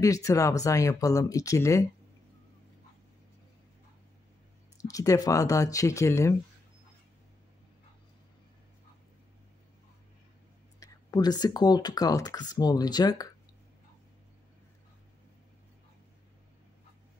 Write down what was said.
Bir trabzan yapalım ikili. İki defa daha çekelim. Burası koltuk alt kısmı olacak.